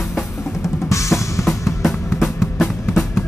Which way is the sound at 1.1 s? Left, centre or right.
Left.